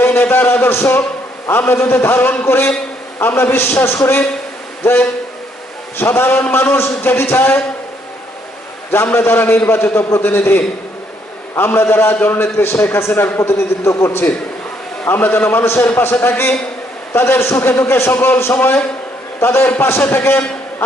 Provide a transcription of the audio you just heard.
এই নেতার আদর্শ আমরা যদি ধারণ করি, আমরা বিশ্বাস করি যে সাধারণ মানুষ যেটি চায়, যে আমরা যারা নির্বাচিত প্রতিনিধি, আমরা যারা জননেত্রী শেখ হাসিনার প্রতিনিধিত্ব করছি, আমরা যেন মানুষের পাশে থাকি, তাদের সুখে দুঃখে সকল সময় তাদের পাশে থেকে।